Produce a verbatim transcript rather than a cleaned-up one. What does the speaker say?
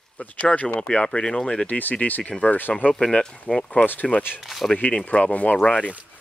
But the charger won't be operating, only the D C D C converter, so I'm hoping that won't cause too much of a heating problem while riding.